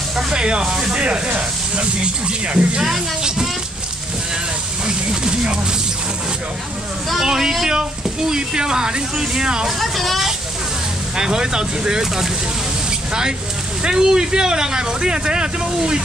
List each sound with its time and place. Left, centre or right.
0.3 s speech: right
1.8 s speech: right
2.8 s speech: centre
4.8 s speech: right
7.2 s speech: centre
9.8 s speech: centre
11.1 s speech: centre
13.8 s speech: centre